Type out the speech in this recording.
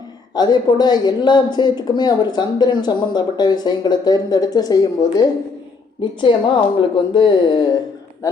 அதே போல் எல்லா விஷயத்துக்குமே அவர் சந்திரன் சம்மந்தப்பட்ட விஷயங்களை தேர்ந்தெடுத்து செய்யும்போது நிச்சயமாக அவங்களுக்கு வந்து.